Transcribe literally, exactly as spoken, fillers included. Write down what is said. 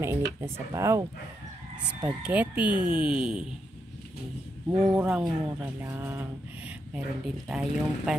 Mainit na sabaw. Spaghetti. Murang-mura lang. Meron din tayong pan.